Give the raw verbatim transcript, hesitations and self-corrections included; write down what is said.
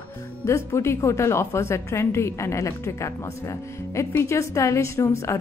This boutique hotel offers a trendy and electric atmosphere. It features stylish rooms, a